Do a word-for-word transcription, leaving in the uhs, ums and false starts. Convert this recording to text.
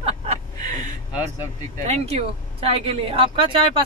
और सब ठीक ठाक? Thank you चाय के लिए। आपका चाय।